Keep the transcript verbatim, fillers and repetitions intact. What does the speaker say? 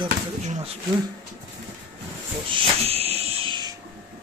Jo'natibdi. Xo'sh.